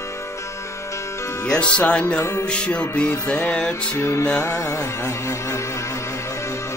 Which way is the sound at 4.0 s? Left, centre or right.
Left.